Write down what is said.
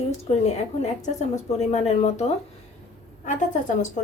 Use করিনি। এখন 1 চা চামচ পরিমাণের মতো, আধা চা চামচ।